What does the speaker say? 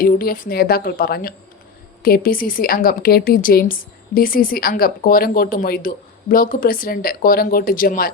UDF നേതാക്കൾ പറഞ്ഞു. KPCC അംഗം KT James, DCC അംഗം Korangot Moidu, block president Korangot Jamal.